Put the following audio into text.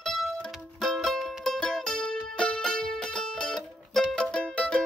(no speech)